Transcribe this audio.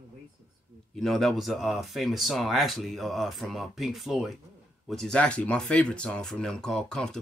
You know, that was a famous song actually from Pink Floyd, which is actually my favorite song from them, called Comfortably.